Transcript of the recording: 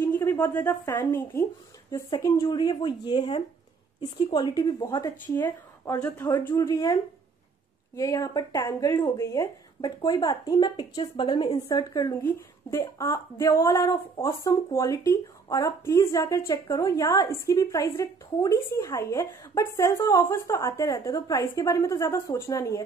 इनकी कभी बहुत ज़्यादा फैन नहीं थी। जो सेकंड ज्वेलरी है वो ये है, इसकी क्वालिटी भी बहुत अच्छी है। और जो थर्ड ज्वेलरी है ये यहाँ पर टैंगल्ड हो गई है, बट कोई बात नहीं, मैं पिक्चर्स बगल में इंसर्ट कर लूंगी। They all are of awesome quality और आप प्लीज जाकर चेक करो। या इसकी भी प्राइस रेट थोड़ी सी हाई है, बट सेल्स और ऑफर्स तो आते रहते हैं, तो प्राइस के बारे में तो ज्यादा सोचना नहीं है।